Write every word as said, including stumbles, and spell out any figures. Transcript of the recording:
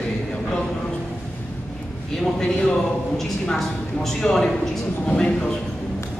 De autóctonos, y hemos tenido muchísimas emociones, muchísimos momentos.